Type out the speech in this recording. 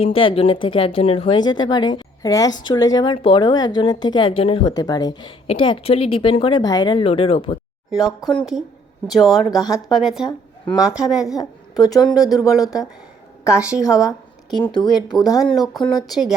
কিন্তু একজনের থেকে একজনের হয়ে যেতে পারে। র্যাশ চলে যাওয়ার পরেও একজনের থেকে একজনের হতে পারে। এটা অ্যাকচুয়ালি ডিপেন্ড করে ভাইরাল লোডের ওপর। লক্ষণ কি? জ্বর, গা হাত পা ব্যথা, মাথা ব্যথা, প্রচণ্ড দুর্বলতা, কাশি হওয়া। কিন্তু এর প্রধান লক্ষণ হচ্ছে।